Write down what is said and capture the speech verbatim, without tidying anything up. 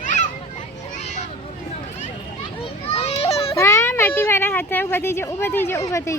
હા, માટીવાળા હાથે. ઊભા થઈ જાઓ, ઊભા થઈ જાઓ, ઊભા થઈ.